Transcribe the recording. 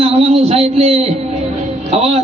હાલવાનું છે એટલે હવે.